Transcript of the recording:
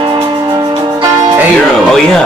Hey, oh yeah.